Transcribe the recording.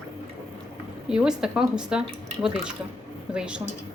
І ось така густа водичка вийшла.